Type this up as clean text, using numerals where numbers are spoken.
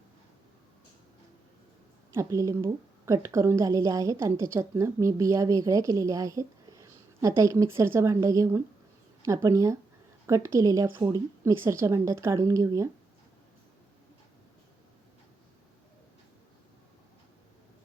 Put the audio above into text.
आपले लिंबू कट करून झालेले आहेत आणि त्याच्यातनं मी बिया वेगळ्या केलेल्या आहेत. आता एक मिक्सरचं भांडं घेऊन आपण ह्या कट केलेल्या फोडी मिक्सरच्या भांड्यात काढून घेऊया.